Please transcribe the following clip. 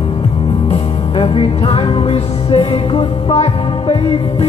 Every time we say goodbye, baby.